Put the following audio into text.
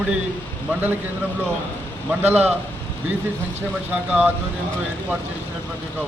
మండల కేంద్రంలో మండల బీసీ సంక్షేమ శాఖ ఆధ్వర్యంలో ఏర్పాటు చేసినటువంటి ఒక